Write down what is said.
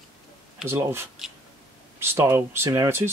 Has a lot of style similarities.